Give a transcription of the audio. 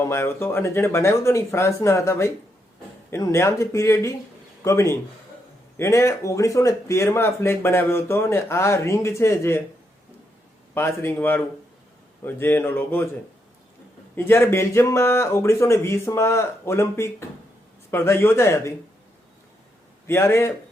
આવ્યો હતો અને જેણે બનાવ્યો હતો ને એ ફ્રાન્સના હતા ભાઈ. એનું નામ છે પિયરે ડી કોબર્ટિન. એણે 1913માં આ ફ્લેગ બનાવ્યો હતો અને આ રિંગ છે, જે પાંચ રિંગવાળું જે એનો લોગો છે, એ જ્યારે બેલ્જિયમમાં 1920માં ઓલિમ્પિક સ્પર્ધા યોજાઈ હતી ત્યારે.